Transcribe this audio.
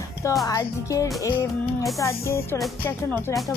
তো আজকে চলে এসেছি একটা নতুন একটা।